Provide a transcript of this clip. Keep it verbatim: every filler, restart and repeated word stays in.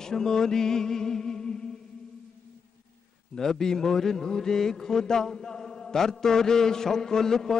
মনি। নবী মোর নূরে খোদা, তার তোরে সকল।